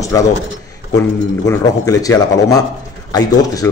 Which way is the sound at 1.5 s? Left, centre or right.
Centre.